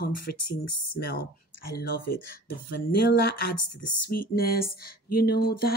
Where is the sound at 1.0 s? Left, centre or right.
Left.